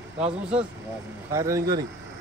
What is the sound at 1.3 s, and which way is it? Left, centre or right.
Speech, centre.